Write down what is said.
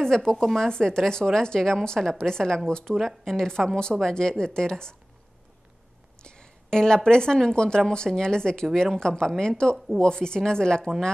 De poco más de 3 horas llegamos a la presa La Angostura, en el famoso Valle de Teras. En la presa no encontramos señales de que hubiera un campamento u oficinas de la Conagua.